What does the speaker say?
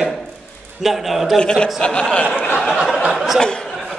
No, I don't think so. So.